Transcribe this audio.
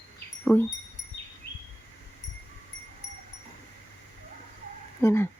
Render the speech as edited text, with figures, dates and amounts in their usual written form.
อุ้ย นี่นะ